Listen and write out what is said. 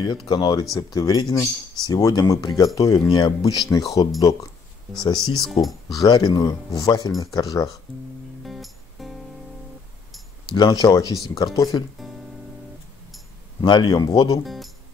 Привет, канал Рецепты Вредины. Сегодня мы приготовим необычный хот-дог. Сосиску, жареную в вафельных коржах. Для начала очистим картофель. Нальем воду.